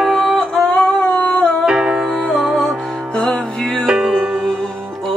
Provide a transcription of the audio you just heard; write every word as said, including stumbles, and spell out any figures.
All of you.